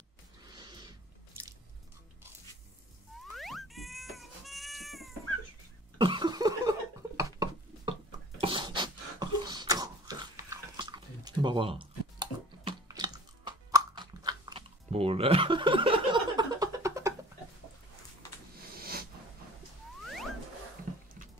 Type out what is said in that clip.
봐봐. 먹을래?